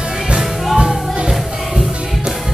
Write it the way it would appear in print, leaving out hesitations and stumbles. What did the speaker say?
Thank you for all the blessings that He's given us.